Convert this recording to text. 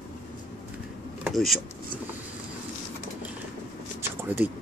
よいしょ。じゃあこれで。